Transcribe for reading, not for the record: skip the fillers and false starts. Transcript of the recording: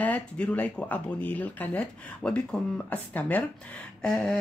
ديروا like و abonner للقناة وبكم استمر.